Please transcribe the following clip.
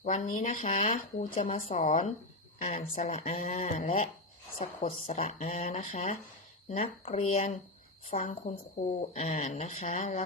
วันนี้นะคะครูจะมาสอนอ่านสระอาและสะกดสระอานะคะ นักเรียนฟังคุณครูอ่านนะคะแล้ว